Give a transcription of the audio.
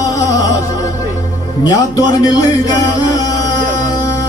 Mi-adormi lângă.